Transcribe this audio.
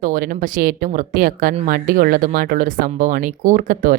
തോരനും പക്ഷേ ഏറ്റവും വൃത്തിയാക്കാൻ മടിയുള്ളതുമായിട്ടുള്ളൊരു സംഭവമാണ് ഈ കൂർക്കത്തോരൻ.